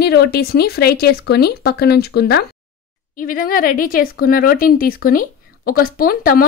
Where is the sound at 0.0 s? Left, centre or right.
Left.